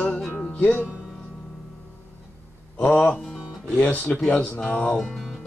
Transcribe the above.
О, если б я знал.